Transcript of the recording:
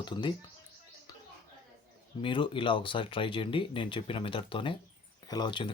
అవుతుంది. మీరు ఇలా ఒకసారి ట్రై చేయండి. నేను చెప్పిన మెథడ్తోనే ఎలా వచ్చింది.